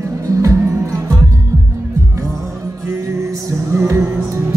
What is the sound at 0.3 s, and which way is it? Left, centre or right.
Music, right.